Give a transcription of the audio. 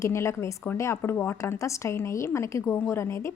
గిన్నెలోకి వేసుకోండి. అప్పుడు వాటర్ అంతా స్ట్రెయిన్ అయ్యి మనకి గోంగూర అనేది